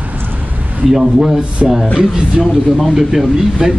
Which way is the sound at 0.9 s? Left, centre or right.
Centre.